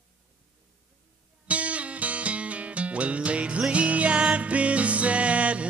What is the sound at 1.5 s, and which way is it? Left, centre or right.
Music, right.